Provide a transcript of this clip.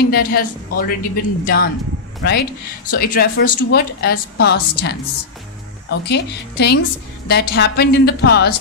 That has already been done, right? So it refers to what? As past tense. Okay, things that happened in the past.